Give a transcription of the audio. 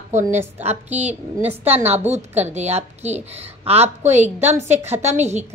आपकी नेस्ता नाबूद कर दे, आपको एकदम से ख़त्म ही।